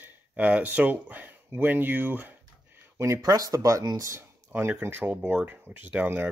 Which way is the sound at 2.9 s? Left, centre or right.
Right.